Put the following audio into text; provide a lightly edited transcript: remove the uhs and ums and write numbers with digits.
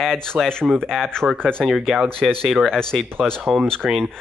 Add slash remove app shortcuts on your Galaxy S8 or S8 Plus home screen.